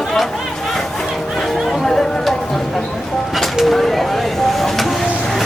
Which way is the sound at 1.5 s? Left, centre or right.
Centre.